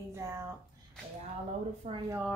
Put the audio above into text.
Out. They all over the front yard.